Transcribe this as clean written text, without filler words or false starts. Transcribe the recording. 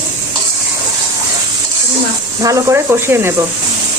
ভালো করে কষিয়ে নেব।